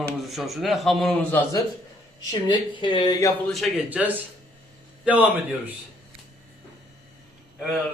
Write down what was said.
Hamurumuzu çalışıyor. Hamurumuz hazır. Şimdi yapılışa geçeceğiz. Devam ediyoruz. Evet.